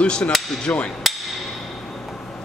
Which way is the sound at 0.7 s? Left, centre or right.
Left.